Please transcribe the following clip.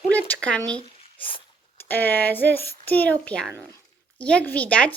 Kuleczkami ze styropianu. Jak widać,